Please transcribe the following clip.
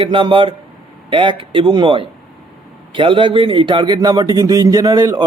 Number 1 এবং 9। খেয়াল রাখবেন, এই টার্গেট নাম্বারটি কিন্তু ইন জেনারেল।